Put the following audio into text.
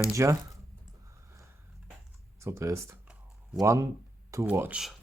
Będzie. Co to jest? One to Watch.